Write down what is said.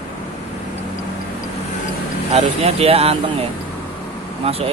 Harusnya dia anteng ya. Masuk.